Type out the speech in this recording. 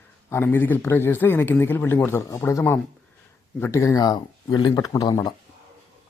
ఆయన మీదికి వెళ్ళి ప్రే చేస్తే ఈయన కిందికి వెళ్ళి వెల్డింగ్ కొడతారు. అప్పుడైతే మనం గట్టిగా ఇంకా వెల్డింగ్ పట్టుకుంటుంది అనమాట.